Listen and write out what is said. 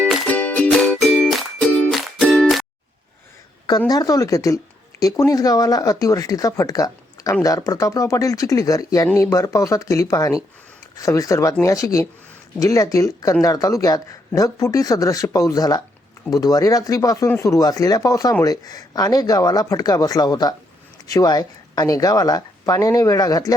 कंधार तालुक्यातील 19 गावाला अतिवृष्टीचा फटका. आमदार प्रतापराव पाटील चिखलीकर यांनी भर पावसात केली पाहणी. सविस्तर बातमी अशी की जिल्ह्यातील कंधार तालुक्यात ढगफुटी सदृश्य पाऊस झाला. बुधवारी रात्रीपासून सुरू असलेल्या पावसामुळे अनेक गावाला फटका बसला होता. शिवाय अनेक गावाला पाण्याने वेढा घातल्या.